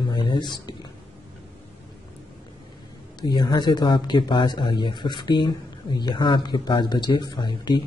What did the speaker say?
Minus D। तो यहाँ से तो आपके पास आ गया 15, यहाँ आपके पास बचे 5d।